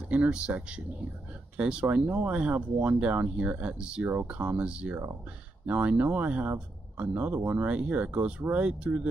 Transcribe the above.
Intersection here. Okay, so I know I have one down here at 0, 0. Now I know I have another one right here. It goes right through.